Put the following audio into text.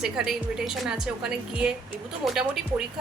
যেখানে ইনভিটেশন আছে ওখানে গিয়ে ইবু তো মোটামুটি পরীক্ষা।